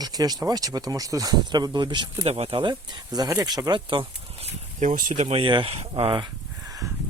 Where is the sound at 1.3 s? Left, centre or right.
Right.